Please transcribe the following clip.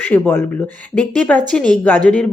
সে বলগুলো। দেখতেই পাচ্ছেন এই গাজরের।